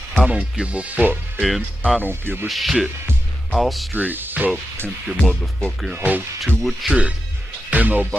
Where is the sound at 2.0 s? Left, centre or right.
Right.